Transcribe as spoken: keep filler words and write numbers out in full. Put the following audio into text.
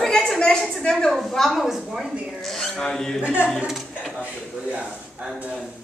Forget to mention to them that Obama was born there. Ah, yeah, yeah, yeah. Okay, but yeah, and then.